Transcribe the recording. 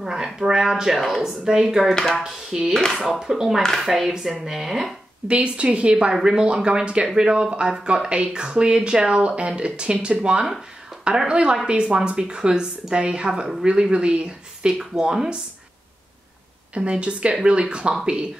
Right, brow gels. They go back here, so I'll put all my faves in there. These two here by Rimmell I'm going to get rid of. I've got a clear gel and a tinted one. I don't really like these ones because they have really, really thick wands and they just get really clumpy.